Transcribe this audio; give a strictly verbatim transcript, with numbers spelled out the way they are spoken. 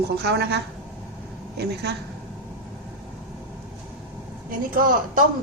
ของเขานะคะ เห็นไหมคะ อันนี้ก็ต้ม